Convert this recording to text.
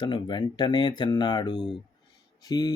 అతను వెంటనే తిన్నాడు. హీ.